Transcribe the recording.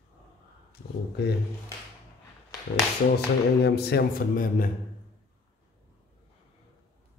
Ok. Đấy, cho anh em xem phần mềm này.